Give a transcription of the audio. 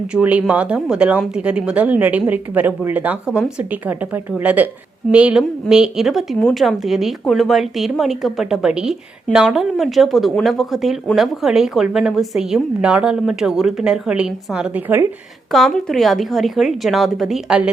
ஜூலை மாதம் 1ஆம் திகதி முதல் நடைமுறைக்கு வரவுள்ளதாகவும் சுட்டிக்காட்டப்பட்டுள்ளது. மேலும் மே 23ஆம் தேதி குழுவால் தீர்மானிக்கப்பட்டபடி நாடாளுமன்ற பொது உணவகத்தில் உணவுகளை கொள்வனவு செய்யும் நாடாளுமன்ற உறுப்பினர்களின் சாரதிகள், காவல்துறை அதிகாரிகள், ஜனாதிபதி அல்லது